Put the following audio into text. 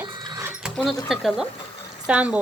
Bunu da takalım. Sen bu.